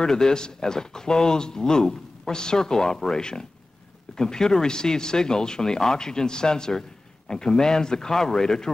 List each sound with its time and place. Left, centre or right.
0.0 s speech: centre